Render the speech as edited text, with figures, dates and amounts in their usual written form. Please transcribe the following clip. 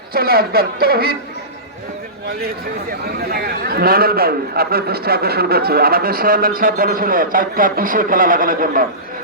চলে আসবেন তৌহিদ। ময়নুল ভাই, আপনার দৃষ্টি আকর্ষণ করছি। আমাদের চেয়ারম্যান সাহেব বলেছিল 4:20 খেলা লাগানোর জন্য।